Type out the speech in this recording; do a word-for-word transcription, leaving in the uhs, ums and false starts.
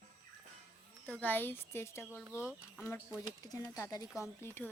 তো গাইস, চেষ্টা করব আমার প্রজেক্টটা যেন তাড়াতাড়ি কমপ্লিট হয়ে।